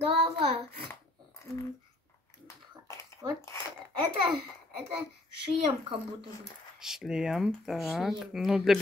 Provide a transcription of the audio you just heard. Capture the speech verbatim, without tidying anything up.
Голова. Вот это, это шлем как будто бы. Шлем, так. Шлем. Ну, для